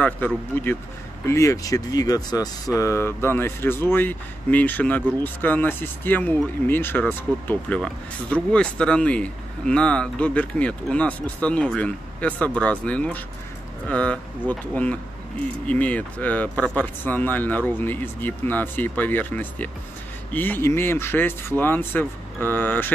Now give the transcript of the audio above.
Трактору будет легче двигаться с данной фрезой, меньше нагрузка на систему, меньше расход топлива. С другой стороны, на Доберкмет у нас установлен S-образный нож. Вот он имеет пропорционально ровный изгиб на всей поверхности. И имеем 6 фланцев,